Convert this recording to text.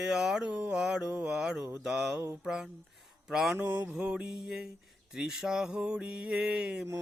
আরো আরো আরো দাও প্রাণ, প্রাণ ভরিয়ে তৃষা হরিয়ে।